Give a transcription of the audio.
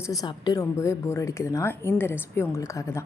சாப்பிட்டு ரொம்பவே போர் அடிக்குதுன்னா இந்த ரெசிபி உங்களுக்காக தான்.